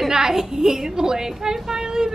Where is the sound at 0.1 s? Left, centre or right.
Centre.